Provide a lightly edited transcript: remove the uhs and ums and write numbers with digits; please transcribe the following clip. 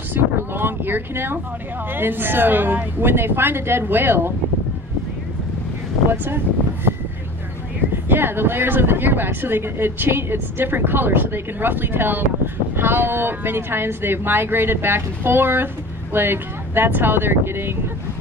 Super long ear canal. And so when they find a dead whale, what's that? Yeah, the layers of the earwax, so they can, it's different colors, so they can roughly tell how many times they've migrated back and forth. Like, that's how they're getting.